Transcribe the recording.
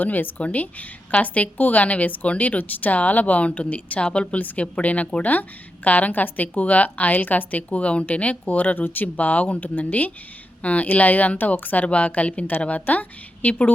వేసుకోండి. కాస్త ఎక్కువగానే వేసుకోండి, రుచి చాలా బాగుంటుంది. చేపల పులుసుకి ఎప్పుడైనా కూడా కారం కాస్త ఎక్కువగా, ఆయిల్ కాస్త ఎక్కువగా ఉంటేనే కూర రుచి బాగుంటుందండి. ఇలా ఇదంతా ఒకసారి బాగా కలిపిన తర్వాత ఇప్పుడు.